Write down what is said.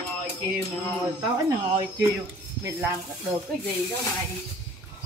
Ngồi chiều mà ngồi tối mà ngồi chiều, mình làm có được cái gì đâu mày.